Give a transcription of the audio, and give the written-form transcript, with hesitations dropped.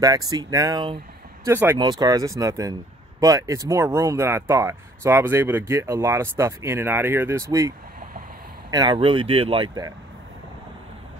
Back seat down, just like most cars, it's nothing, but it's more room than I thought. So I was able to get a lot of stuff in and out of here this week, and I really did like that.